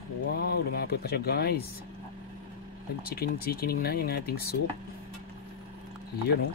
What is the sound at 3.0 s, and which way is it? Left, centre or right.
Speech, left.